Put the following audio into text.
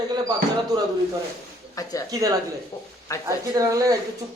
গেলে বাচ্চারা দৌড়াদৌড়ি করে। আচ্ছা। খিদে লাগলে। আচ্ছা। আর খিদে লাগলে একটু চুপ।